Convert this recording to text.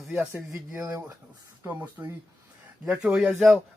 Я собі відділив, в тому стоїть. Для чого я взяв?